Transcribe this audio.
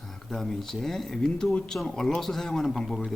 그 다음에 이제 window.alert을 사용하는 방법에.